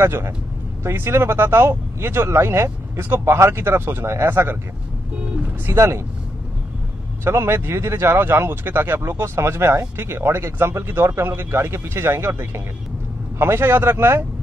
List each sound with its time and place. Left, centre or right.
0.0 s speech: right
5.7 s speech: right
7.2 s speech: right